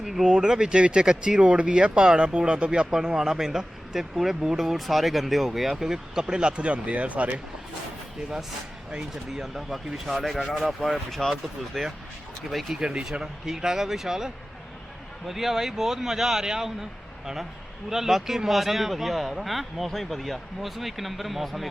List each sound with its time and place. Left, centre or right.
0.0 s speech: centre
0.3 s speech: centre
8.9 s speech: centre
9.4 s speech: centre
12.8 s speech: centre
17.8 s speech: centre